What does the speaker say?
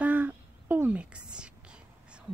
Au Mexique. Ils sont